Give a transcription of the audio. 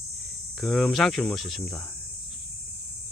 금상추를 못 있습니다.